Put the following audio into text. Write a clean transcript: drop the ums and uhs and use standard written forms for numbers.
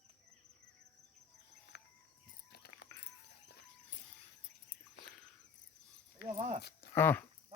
ஐயா வாங்க. ஆ.